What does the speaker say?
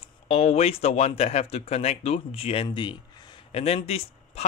Always the one that have to connect to GND. And then this